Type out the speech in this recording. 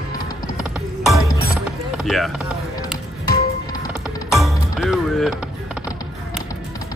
Yeah. Do it.